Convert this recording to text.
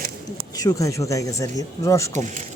শুকায় শুকায় গেছে আর কি, রস কম।